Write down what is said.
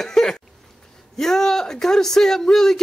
Yeah, I gotta say I'm really